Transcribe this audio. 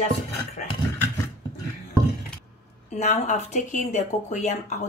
Now I've taken the cocoyam out.